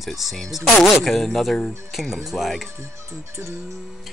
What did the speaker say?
It seems. Oh, look, another kingdom flag.